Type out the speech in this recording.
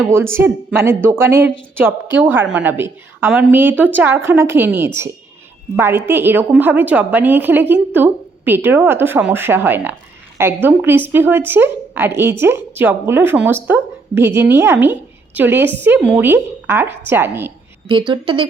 বলছে মানে দোকানের চপকেও হার মানাবে। আমার মেয়ে তো চারখানা খেয়ে নিয়েছে। বাড়িতে এরকমভাবে চপ বানিয়ে খেলে কিন্তু পেটেরও অত সমস্যা হয় না, একদম ক্রিস্পি হয়েছে। আর এই যে চপগুলো সমস্ত ভেজে নিয়ে আমি চলে এসেছি মুড়ি আর চা নিয়ে। ভেতরটা।